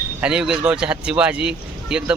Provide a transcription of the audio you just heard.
आणि योगेश भाऊच्या हातची भाजी एकदम.